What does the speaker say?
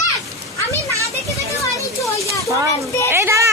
আমি না দেখে দেখে বানিয়েছি ওই। এই দাঁড়া।